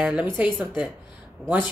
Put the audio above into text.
And let me tell you something. Once